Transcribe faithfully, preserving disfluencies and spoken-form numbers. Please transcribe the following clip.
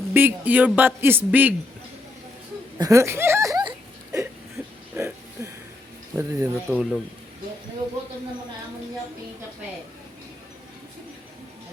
Big, your butt is big. Ba't hindi natulog? Nagugutom na mga amon niya, tingin kape.